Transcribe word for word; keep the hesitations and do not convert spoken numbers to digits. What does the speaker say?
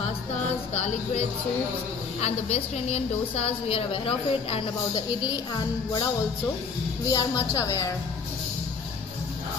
Pastas, garlic bread, soups, and the best Indian dosas, we are aware of it. And about the idli and vada also, we are much aware.